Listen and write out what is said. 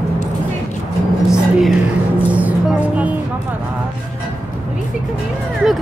Spirits. Halloween. Mama, come here. Look.